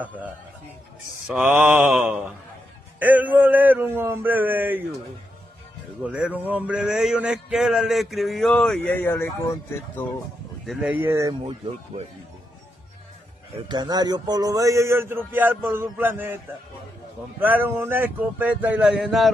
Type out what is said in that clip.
So. El golero un hombre bello, el golero un hombre bello, una esquela le escribió y ella le contestó: usted le hiede mucho el cuello. El canario por lo bello y el trupial por su planeta. Compraron una escopeta y la llenaron.